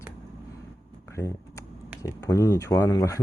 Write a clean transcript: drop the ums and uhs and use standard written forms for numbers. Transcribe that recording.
그래, 본인이 좋아하는 거.